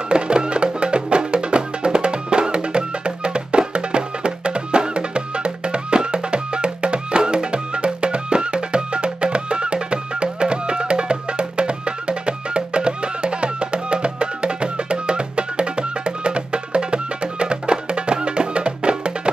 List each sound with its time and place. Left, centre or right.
0.1 s music: right